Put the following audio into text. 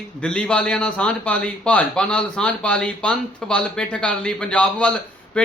دلی والیاں نال سانجھ پا لئی، بھاجپا نال سانجھ پا لئی، پنتھ ول پٹھ کر لئی، پنجاب ول۔